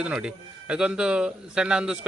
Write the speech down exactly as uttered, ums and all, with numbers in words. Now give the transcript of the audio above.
ಇದು ನೋಡಿ, ಅದಕ್ಕೊಂದು ಸಣ್ಣ ಒಂದು.